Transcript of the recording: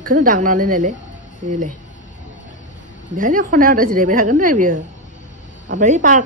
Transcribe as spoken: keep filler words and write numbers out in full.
बेखौनो दांनानै नायलाय बेलाय बेहायनो खनायाव दा जिरायबाय थागोन दे बियो। ओमफ्राय पार्क।